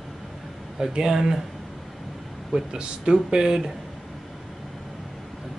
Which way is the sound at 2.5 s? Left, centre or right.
Centre.